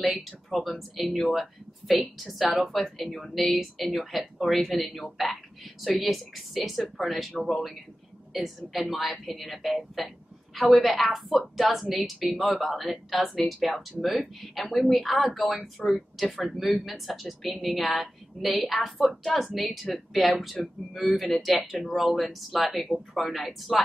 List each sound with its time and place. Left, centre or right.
0.0 s speech: centre